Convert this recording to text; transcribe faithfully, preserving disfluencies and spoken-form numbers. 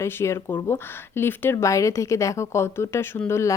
Share করব। লিফটের বাইরে থেকে দেখো কতটা সুন্দর।